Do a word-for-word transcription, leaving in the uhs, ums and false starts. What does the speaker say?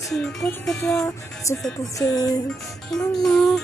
Pode quebrar, se foi por fim. Não.